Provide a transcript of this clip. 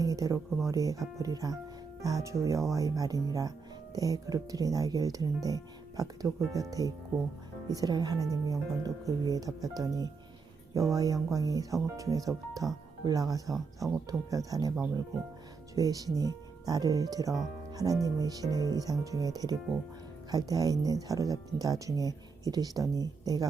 행위대로 그 머리에 갚으리라. 나 주 여호와의 말이니라. 때에 그룹들이 날개를 드는데 바퀴도 그 곁에 있고 이스라엘 하나님의 영광도 그 위에 덮였더니 여호와의 영광이 성읍 중에서부터 올라가서 성읍 동편 산에 머물고 주의 신이 나를 들어 하나님의 신의 이상 중에 데리고 갈대아에 있는 사로잡힌 자 중에 이르시더니 내가.